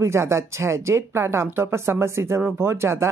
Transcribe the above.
भी ज़्यादा अच्छा है। जेड प्लांट आमतौर पर समर सीजन में बहुत ज़्यादा।